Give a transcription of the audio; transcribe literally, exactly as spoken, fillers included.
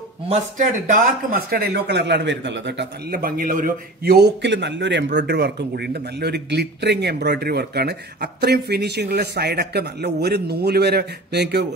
Mustard, dark mustard yellow കളറിലാണ് വരുന്നുള്ളത് കേട്ടോ. നല്ല ഭംഗിയുള്ള ഒരു യോക്കിൽ നല്ലൊരു എംബ്രോയിഡറി വർക്കും കൂടിയുണ്ട്. നല്ലൊരു ഗ്ലിറ്ററിങ് എംബ്രോയിഡറി വർക്കാണ്. അത്രയും ഫിനിഷിംഗുള്ള സൈഡൊക്കെ നല്ല ഒരു നൂല് വരെ നിങ്ങൾക്ക്.